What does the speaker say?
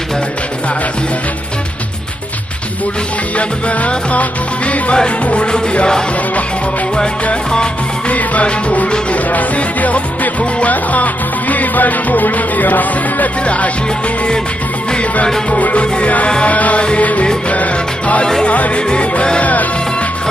المولودية مباها، viva المولودية، أحمر وأحمر واكاها، viva المولودية، سيدي ربي قواها، viva المولودية، سلة العاشقين، viva المولودية. Allez les Verts، allez allez les Verts.